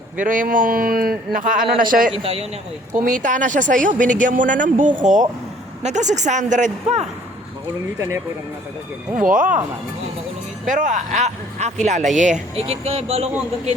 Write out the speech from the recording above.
Biruin mong nakaano na siya, Kita yun ako eh. Kumita na siya sa'yo, binigyan mo na ng buko, nagka 600 pa. Makulung ita ne pu, itang matagal keni. Wow. Pero kilala ye. Ikit ka, balo ku anggang keni.